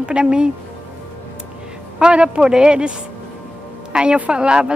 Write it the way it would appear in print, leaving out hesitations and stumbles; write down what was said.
Para mim, ora por eles. Aí eu falava.